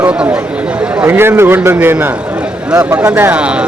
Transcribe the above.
எங்கேருந்து கொண்டு வந்தீங்கன்னா? இந்த பக்கம் தான்.